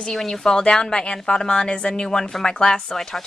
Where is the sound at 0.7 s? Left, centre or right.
Left.